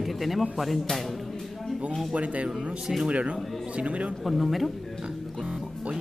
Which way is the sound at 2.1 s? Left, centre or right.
Right.